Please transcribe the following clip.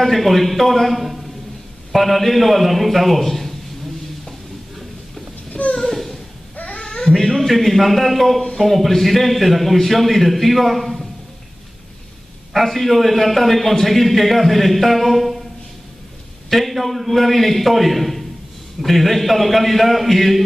Calle colectora paralelo a la Ruta 12. Mi lucha y mi mandato como presidente de la comisión directiva ha sido de tratar de conseguir que Gas del Estado tenga un lugar en la historia desde esta localidad y